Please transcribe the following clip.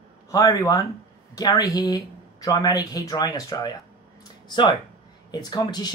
Hi everyone, Gary here, Drymatic Heat Drying Australia. So, it's competition.